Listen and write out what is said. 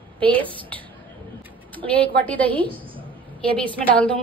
Paste. ये एक वाटी दही, ये भी इसमें डाल दूंगी।